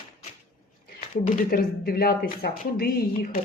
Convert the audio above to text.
Ви будете роздивлятися, куди їхати.